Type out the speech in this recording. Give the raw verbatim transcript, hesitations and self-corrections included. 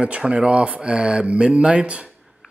Turn it off at midnight.